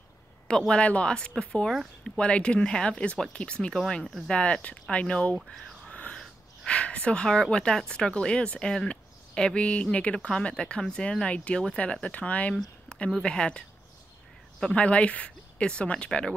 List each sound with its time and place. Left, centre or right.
0.5 s a woman's voice: centre
5.9 s whispering: left
6.6 s speech: left
7.2 s a woman's voice: centre
8.8 s a sound: centre
9.7 s a woman's voice: left
12.5 s a sound: centre
13.2 s speech: centre
14.8 s a woman's voice: left